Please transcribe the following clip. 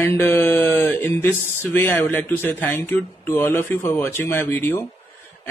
And in this way, I would like to say thank you to all of you for watching my video.